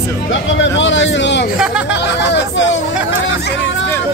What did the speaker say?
Já comemora aí logo.